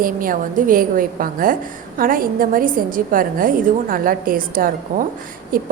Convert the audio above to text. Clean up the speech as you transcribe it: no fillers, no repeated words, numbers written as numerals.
சேமியா வந்து வேக வைப்பாங்க. ஆனால் இந்த மாதிரி செஞ்சு பாருங்கள், இதுவும் நல்லா டேஸ்ட்டாக இருக்கும். இப்போ.